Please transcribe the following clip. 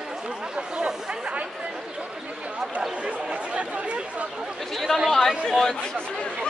Bitte jeder nur ein Kreuz.